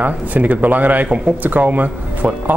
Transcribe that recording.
Vind ik het belangrijk om op te komen voor